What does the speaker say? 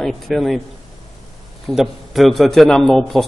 Да предотвратя една много проста.